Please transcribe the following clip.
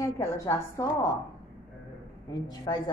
Que ela já assou, ó. A gente faz.